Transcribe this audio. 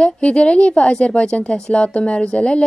Heydər Əliyev və Azərbaycan təhsili adlı məruzələrlə.